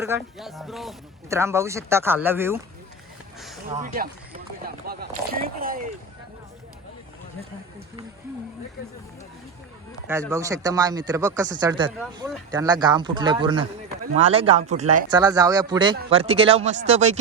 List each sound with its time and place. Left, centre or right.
0.0 s speech: centre
3.4 s a sound: centre
3.8 s speech: centre
10.1 s speech: centre